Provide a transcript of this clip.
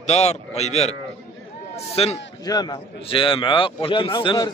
الدار الله يبارك. السن جامعه. جامعه، ولكن السن.